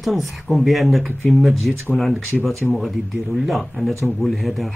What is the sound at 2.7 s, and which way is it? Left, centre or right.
Speech, centre.